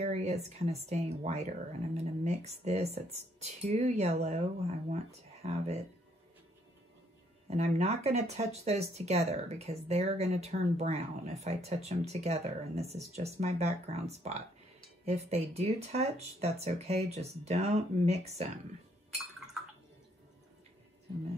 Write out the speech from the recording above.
Area is kind of staying whiter, and I'm going to mix this. It's too yellow. I want to have it, and I'm not going to touch those together because they're going to turn brown if I touch them together, and this is just my background spot. If they do touch, that's okay. Just don't mix them. I'm going